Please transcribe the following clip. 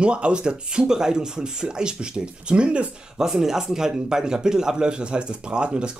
Nur aus der Zubereitung von Fleisch besteht. Zumindest was in den ersten beiden Kapiteln abläuft, das heißt das Braten und das